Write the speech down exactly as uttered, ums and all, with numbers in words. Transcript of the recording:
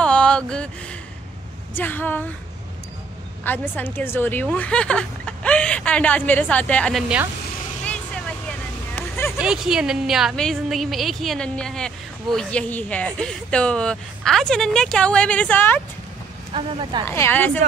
Vlog, जहाँ आज मैं सन किस्ड हो रही हूँ एंड आज मेरे साथ है अनन्या। फिर से वही अनन्या। एक ही अनन्या मेरी ज़िंदगी में, एक ही अनन्या है, वो यही है। तो आज अनन्या क्या हुआ है मेरे साथ? अब मैं बताती हूँ। ऐसे।